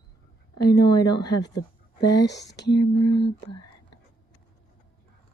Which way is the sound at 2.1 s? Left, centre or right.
Left.